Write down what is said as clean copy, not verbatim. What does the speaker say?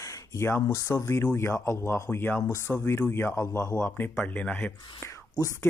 या मुसव्विरू या अल्लाह, या मुसव्विरू या अल्लाह आपने पढ़ लेना है। उसके।